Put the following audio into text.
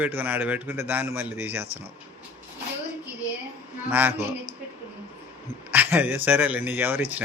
పెట్టుకుని ఆడ పెట్టుకుంటే దాన్ని మళ్ళీ తీసేస్తున్నావు. నాకు. సరేలే, నీకు ఎవరు ఇచ్చిన?